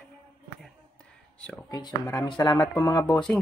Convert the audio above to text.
Ayan. So, okay. So, maraming salamat po mga bossing.